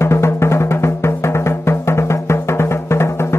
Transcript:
(no speech)